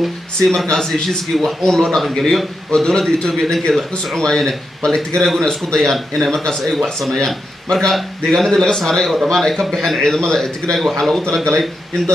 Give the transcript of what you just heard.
Si markaas heshiiskii wax uun loo dhaqangeliyo oo dowladda Etoobiya dhankeeda wax ka socon waayene, bal Tigreegu inay isku dayaan inay markaas ayagu wax sameeyaan. Marka deegaanadii laga saaray oo dhammaan ay ka baxeen ciidamada Tigreega, waxaa loogu talagalay in.